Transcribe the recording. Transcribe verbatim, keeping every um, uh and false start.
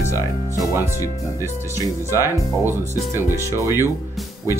Design. So once you this the string design, also the system will show you which